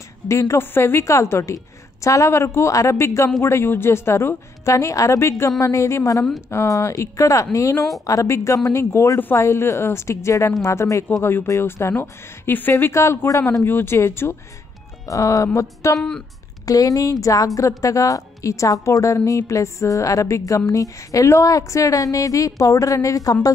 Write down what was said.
దీంట్లో ఫెవికాల్ తోటి చాలా వరకు అరబిక్ గమ్ కూడా యూజ్ చేస్తారు. కానీ అరబిక్ గమ్ అనేది మనం ఇక్కడ నేను అరబిక్ గమ్ని gold foil stick చేయడానికి మాత్రమే ఎక్కువగా ఉపయోగిస్తాను. ఈ ఫెవికాల్ కూడా మనం యూజ్ చేయొచ్చు. మొత్తం క్లేని జాగ్రత్తగా ఈ చాక్ పౌడర్ని ప్లస్ అరబిక్ గమ్ని, ఎల్లో ఆక్సైడ్ అనేది పౌడర్ అనేది కంపల్సరీ.